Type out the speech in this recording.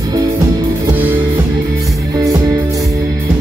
(no speech)